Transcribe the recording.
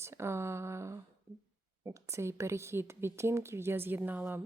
Цей перехід відтінків я з'єднала.